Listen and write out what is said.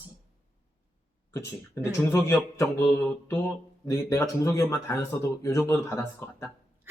그치. 근데 중소기업 정도도 내가 중소기업만 다녔어도 요 정도는 받았을 것 같다.